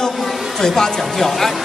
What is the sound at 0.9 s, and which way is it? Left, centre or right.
Speech, centre.